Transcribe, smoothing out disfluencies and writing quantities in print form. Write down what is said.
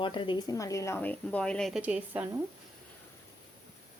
Water తీసి మళ్ళీ ఇలా బాయిల్ అయితే చేస్తాను.